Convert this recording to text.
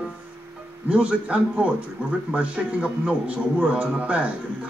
Music and poetry were written by shaking up notes or words in a bag and